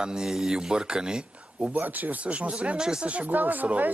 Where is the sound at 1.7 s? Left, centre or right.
Right.